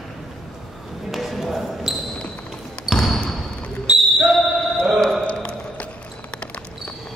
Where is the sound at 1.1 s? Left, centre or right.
Centre.